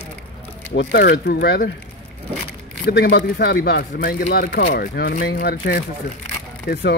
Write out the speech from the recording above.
Well, third through, rather. Good thing about these hobby boxes, man, you get a lot of cards, you know what I mean? A lot of chances to hit some.